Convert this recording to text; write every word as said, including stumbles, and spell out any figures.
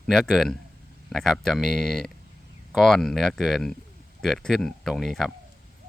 เนื้อเกิน นะครับ จะมี ก้อนเนื้อเกินเกิดขึ้นตรงนี้ครับ